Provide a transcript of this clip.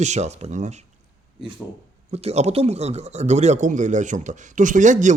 Сейчас, понимаешь? И что? Вот а потом говори о ком-то или о чем-то. То, что я делаю,